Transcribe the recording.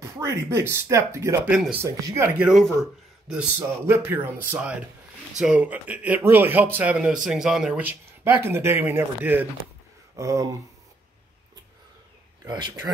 pretty big step to get up in this thing because you got to get over this lip here on the side. So it really helps having those things on there, which back in the day we never did. Gosh, I'm trying